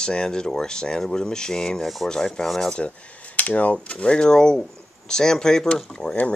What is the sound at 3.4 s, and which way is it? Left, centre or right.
Speech, left.